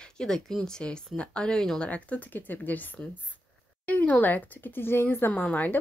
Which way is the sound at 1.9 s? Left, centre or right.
Left.